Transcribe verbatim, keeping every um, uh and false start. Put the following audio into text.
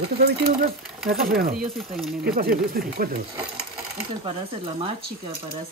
¿Usted también tiene un en la casa ya no? Sí, yo sí tengo mi ¿Qué está haciendo? Explique, cuéntenos. Esto es para hacer la machica, para hacer.